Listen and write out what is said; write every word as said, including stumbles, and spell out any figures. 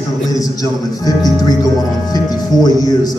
Ladies and gentlemen, fifty-three going on fifty-four years.